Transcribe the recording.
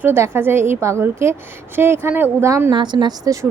দেখা যায় এই পাগলকে। সে এখানে উদাম নাচ নাচতে শুরু।